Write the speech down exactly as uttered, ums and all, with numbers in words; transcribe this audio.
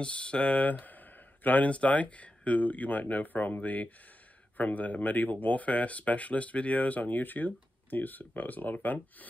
Uh, Konijnendijk, who you might know from the from the medieval warfare specialist videos on YouTube. He's, that was a lot of fun.